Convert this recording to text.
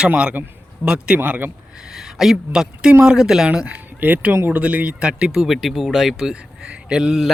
മാർഗം, ഭക്തിമാർഗം. ഈ ഭക്തിമാർഗത്തിലാണ് ഏറ്റവും കൂടുതൽ ഈ തട്ടിപ്പ്, വെട്ടിപ്പ്, ഉടായിപ്പ് എല്ലാം.